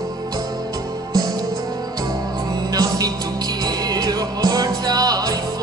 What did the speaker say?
Nothing to kill or die.